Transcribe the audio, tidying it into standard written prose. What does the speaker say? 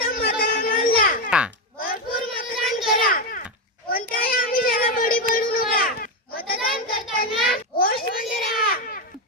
मतदानाला जा. भरपूर मतदान करा. कोणत्याही आमिषाला बळी पडू नका. मतदान करताना होशमध्ये राहा.